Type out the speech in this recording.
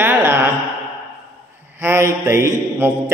Là 2 tỷ.